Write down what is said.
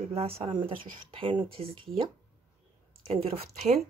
البلاصة راه ما درتوش في الطحين وتهز ليا، كنديرو في الطحين.